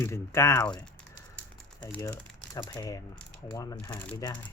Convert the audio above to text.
1-9เนี่ย จะเยอะจะแพง เพราะว่ามันหาไม่ได้